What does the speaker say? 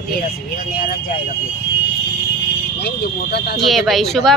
धीरे से धीरे नया रच जाएगा फिर। नहीं, जो मोटा था। ये भाई शुभम।